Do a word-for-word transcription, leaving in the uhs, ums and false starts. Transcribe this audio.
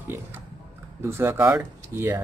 ये दूसरा कार्ड ये आ।